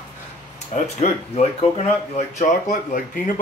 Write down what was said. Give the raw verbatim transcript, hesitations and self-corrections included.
That's good. You like coconut? You like chocolate? You like peanut butter?